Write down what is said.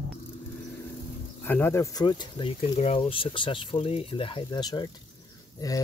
Another fruit that you can grow successfully in the high desert